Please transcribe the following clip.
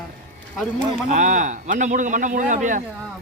அப்படி மூணு மண்ணை. மண்ணை மூடுங்க, மண்ணை மூடுங்க அப்படியே.